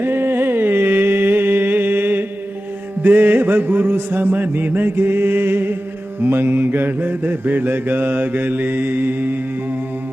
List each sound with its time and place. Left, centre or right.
0.0 s music: right
3.0 s mantra: right